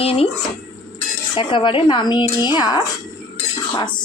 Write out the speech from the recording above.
নিই, একেবারে নামিয়ে নিয়ে আর।